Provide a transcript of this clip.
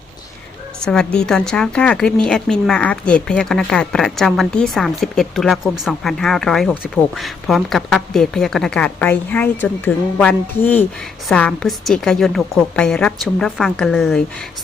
สวัสดีตอนเช้าค่ะ คลิปนี้แอดมินมาอัปเดตพยากรณ์อากาศประจำวันที่ 31 ตุลาคม 2566 พร้อมกับอัปเดตพยากรณ์อากาศไปให้จนถึงวันที่ 3 พฤศจิกายน 66 ไปรับชมรับฟังกันเลย